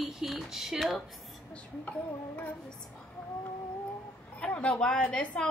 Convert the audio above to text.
Heat chips. We go around this pole. I don't know why that song.